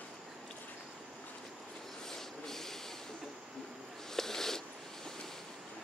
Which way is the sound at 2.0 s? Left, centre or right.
Centre.